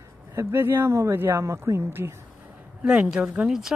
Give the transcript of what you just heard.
E vediamo, quindi l'ente organizzatore.